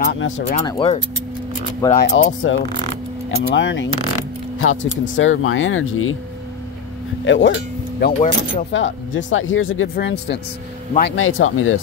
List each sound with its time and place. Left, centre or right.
0.1 s speech: left
0.7 s speech: left
2.0 s speech: left
7.2 s speech: left
8.0 s speech: left
8.7 s speech: left